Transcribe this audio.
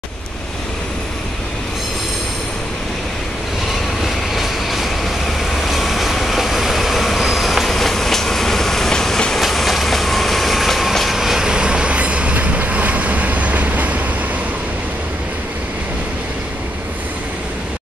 (no speech)